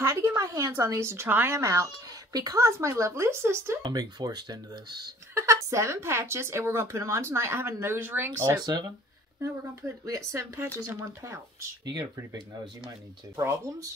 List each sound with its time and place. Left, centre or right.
0.0 s a sound: right
0.4 s a woman's voice: right
1.6 s speech: right
2.6 s a woman's voice: right
3.8 s speech: right
5.3 s a woman's voice: right
8.5 s speech: right
9.4 s a woman's voice: right
11.8 s speech: right